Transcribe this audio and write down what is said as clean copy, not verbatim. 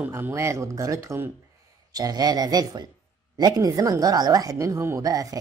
أموال وتجارتهم شغالة زي الفل. لكن الزمن جار على واحد منهم وبقى.